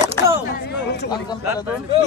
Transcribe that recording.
Hanggang pala doon.